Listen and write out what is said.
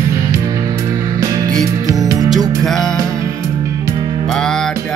Ditujukan pada.